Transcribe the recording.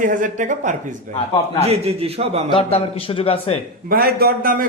হাজার টাকা per piece ভাই। আপনার? জি জি জি, সব আমার। দরদামের কি সুযোগ আছে? ভাই দরদামে।